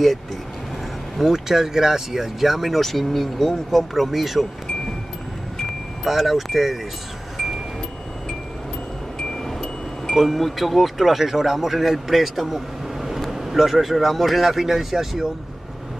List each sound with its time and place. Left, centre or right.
1.2 s speech: centre
6.0 s speech: centre
7.3 s chime: centre
9.2 s wind chime: centre
10.1 s speech: centre